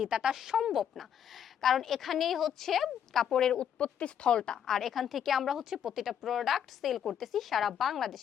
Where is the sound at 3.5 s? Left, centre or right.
Left; by 4.9 s centre.